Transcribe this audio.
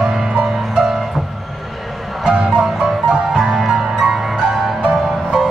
(no speech)